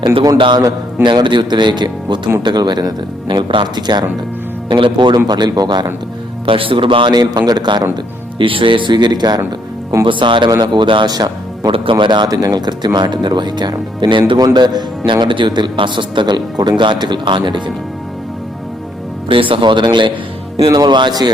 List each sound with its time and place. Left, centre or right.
0.0 s speech: right
4.7 s speech: right
6.5 s speech: right
8.4 s speech: right
10.1 s a man's voice: right
10.6 s speech: right
11.9 s speech: right
12.3 s speech: right
14.3 s speech: right
19.3 s a man's voice: right
20.7 s speech: right